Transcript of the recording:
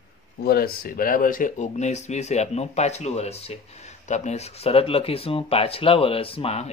વર્ષ છે, બરાબર છે? 19-20 એ આપનું પાછલું વર્ષ છે. તો આપણે શરત લખીશું, પાછલા વર્ષમાં.